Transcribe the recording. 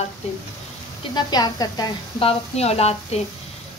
कितना प्यार करता है बाप अपनी औलाद से।